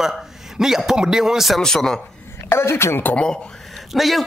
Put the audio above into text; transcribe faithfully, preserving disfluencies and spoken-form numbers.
Ne yɛapɔmuden ho nsɛm so no ɛbɛtwetwe nkɔmmɔ na yɛ.